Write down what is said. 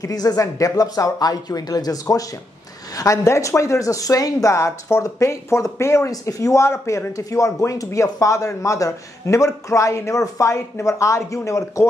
Increases and develops our IQ, intelligence quotient. And that's why there's a saying that for the parents, if you are a parent, if you are going to be a father and mother, never cry, never fight, never argue, never quarrel.